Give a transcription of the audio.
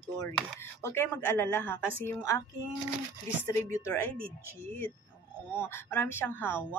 Huwag kayong mag-alala ha, kasi yung aking distributor ay legit. Oo, marami siyang hawak.